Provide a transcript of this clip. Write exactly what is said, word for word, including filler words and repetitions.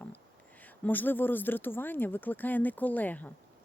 Можливо, роздратування викликає не колега.